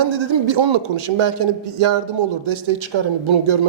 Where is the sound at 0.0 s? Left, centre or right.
Right.